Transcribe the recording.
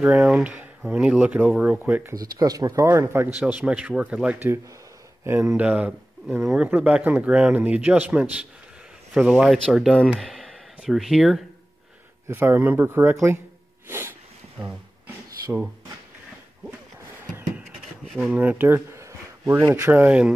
Ground. We need to look it over real quick because it's a customer car, and if I can sell some extra work, I'd like to. And then we're going to put it back on the ground, and the adjustments for the lights are done through here, if I remember correctly. So one right there. We're going to try and